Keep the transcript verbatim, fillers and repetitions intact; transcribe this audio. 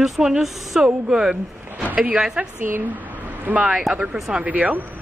This one is so good. If you guys have seen my other croissant video,